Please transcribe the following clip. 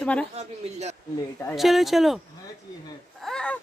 तुम्हारा। चलो चलो।